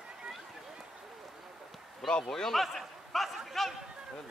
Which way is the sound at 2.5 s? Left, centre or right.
Centre.